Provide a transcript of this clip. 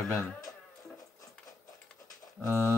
Bene.